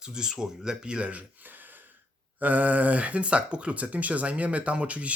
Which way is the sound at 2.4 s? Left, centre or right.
Right.